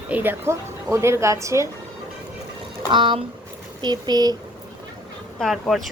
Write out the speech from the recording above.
এই দেখো ওদের গাছের আম, পেঁপে, তারপর।